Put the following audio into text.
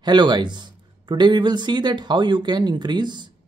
Hello guys, today we will see that how you can increase